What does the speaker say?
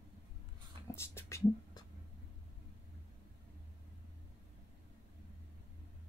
ちょっとピンと。